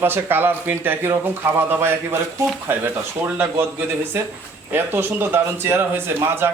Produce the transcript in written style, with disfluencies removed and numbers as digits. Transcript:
পাশে colour print একই রকম, খাওয়া দাওয়া একেবারে খুব খায় বেটা, শরীরটা গদগদে হয়েছে, এত সুন্দর দারুণ চেহারা হয়েছে, মাজা।